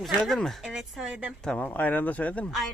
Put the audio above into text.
Söyledin mi? Evet, söyledim. Tamam. Ayran da söyledin mi?